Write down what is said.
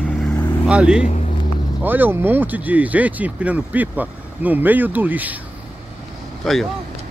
Ali, olha um monte de gente empinando pipa no meio do lixo. Tá aí, ó.